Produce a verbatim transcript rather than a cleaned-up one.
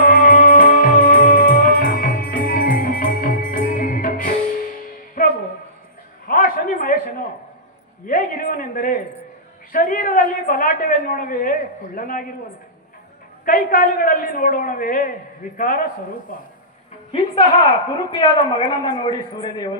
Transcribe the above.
ಪ್ರಭು, ಆ ಶನಿ ಮಹೇಶನು ಹೇಗಿರುವನೆಂದರೆ ಶರೀರದಲ್ಲಿ ಬಲಾಢ್ಯವೇ ನೋಡವೇ ಕುಳ್ಳನಾಗಿರುವನು, ಕೈಕಾಲುಗಳಲ್ಲಿ ನೋಡೋಣವೇ ವಿಕಾರ ಸ್ವರೂಪ. ಇಂತಹ ಕುರುಪಿಯಾದ ಮಗನನ್ನ ನೋಡಿ ಸೂರ್ಯದೇವನು.